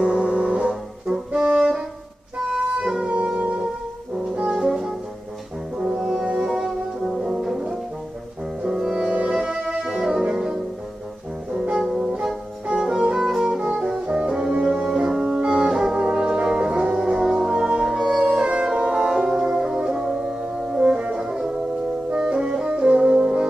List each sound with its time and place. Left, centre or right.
0.0 s music: right
0.7 s brass instrument: centre
2.5 s music: centre
4.5 s music: centre
5.9 s music: centre
8.6 s music: centre
9.8 s music: centre
11.7 s music: centre
14.3 s music: right
18.2 s music: right
22.2 s brass instrument: centre